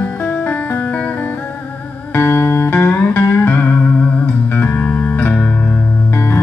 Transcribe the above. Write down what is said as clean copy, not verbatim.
(no speech)